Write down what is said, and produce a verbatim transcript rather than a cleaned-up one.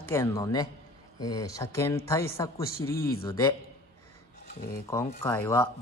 検のね、えー、車検対策シリーズで、えー、今回は。